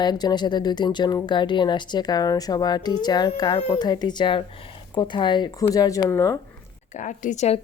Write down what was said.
একজনের সাথে দুই তিনজন গার্ডিয়ান আসছে, কারণ সবার টিচার কার কোথায়, টিচার কোথায় খোঁজার জন্য, কার টিচার।